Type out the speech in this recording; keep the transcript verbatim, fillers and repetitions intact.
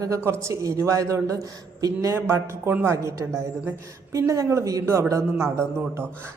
കുറച്ച് എരിവായതുകൊണ്ട് പിന്നെ ബട്ടർ കോൺ വാങ്ങിയിട്ടുണ്ടായിരുന്നു. പിന്നെ ഞങ്ങൾ വീണ്ടും അവിടെ നിന്ന് നടന്നു കേട്ടോ.